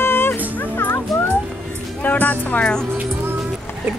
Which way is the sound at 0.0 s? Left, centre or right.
Left.